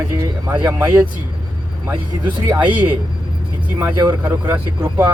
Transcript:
म्हणजे माझ्या मायेची, माझी जी दुसरी आई आहे, तिची माझ्यावर खरोखर अशी कृपा.